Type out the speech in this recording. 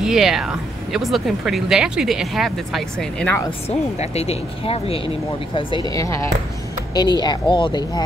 Yeah, it was looking pretty. They actually didn't have the Tyson, and I assumed that they didn't carry it anymore because they didn't have any at all. They